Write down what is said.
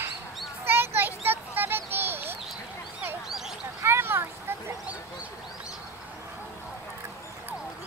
最後一つ食べていい？春も一つ。